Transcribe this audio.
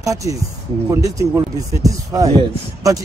Parties contesting will be satisfied. Yes. But